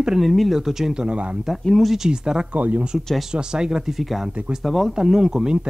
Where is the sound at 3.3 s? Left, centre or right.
Centre.